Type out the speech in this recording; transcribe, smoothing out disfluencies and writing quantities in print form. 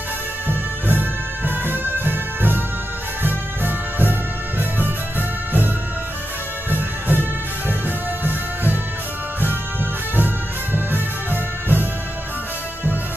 (no speech)